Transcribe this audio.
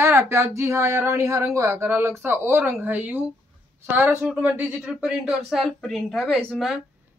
गहरा प्याजी हा या रानी हा रंग होया कर अलग सा, ओ रंग है यू। सारा सूट में डिजिटल प्रिंट और सेल्फ प्रिंट है भाई इसमें।